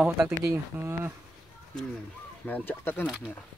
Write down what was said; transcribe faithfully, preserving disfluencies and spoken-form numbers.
ហូរទឹកតិចតិច មែនចាក់ទឹកទេណានេះ។